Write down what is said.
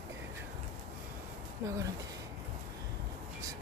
나가는 길.